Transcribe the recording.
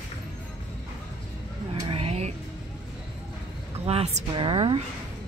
All right. Glassware.